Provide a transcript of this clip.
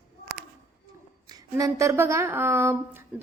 नंतर बघा.